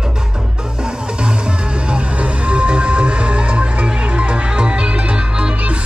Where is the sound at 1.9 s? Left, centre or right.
Right.